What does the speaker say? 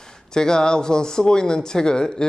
제가 우선 쓰고 있는 책을